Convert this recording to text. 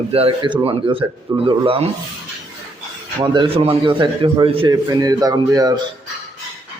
মধ্যে আরেকটি সুলেমানকীয় সাইট তুলে ধরলাম। আমাদের সুলেমানকীয় সাইটটি হয়েছে ফেনীর দাগনভূঞার।